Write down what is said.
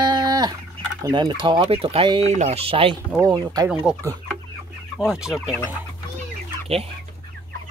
Còn đây mình thò biết tụi cái là sai ô cái rong gốc cơ ô chỉ là tệ. Ok.